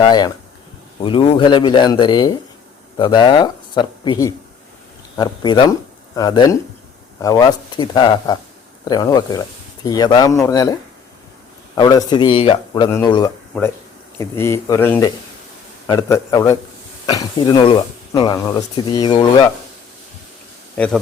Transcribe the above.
ാണ്. ഉലൂഖലബിലാന്തരേ തഥാ സർപ്പിഹി അർപ്പിതം അതൻ അവാസ്ഥിതാഹ. ഇത്രയാണ് വാക്കുകൾ. സ്ഥീയതാം എന്ന് പറഞ്ഞാൽ അവിടെ സ്ഥിതി ചെയ്യുക, ഇവിടെ നിന്നോളുക, ഇവിടെ ഈ ഉരലിന്റെ അടുത്ത് അവിടെ ഇരുന്നോളുക എന്നുള്ളതാണ്. അവിടെ സ്ഥിതി ചെയ്തോളുക.